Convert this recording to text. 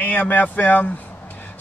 AM, FM.